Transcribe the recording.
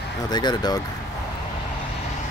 Oh, they got a dog.